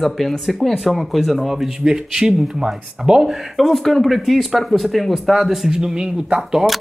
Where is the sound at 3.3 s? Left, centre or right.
Centre; by 6.4 s right.